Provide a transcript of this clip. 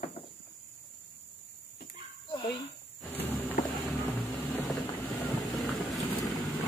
Poin.